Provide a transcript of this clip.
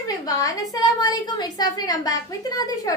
Everyone, Assalamu alaikum, it's Afrin. I'm back with another short.